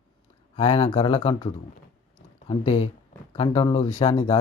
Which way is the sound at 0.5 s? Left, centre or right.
Left.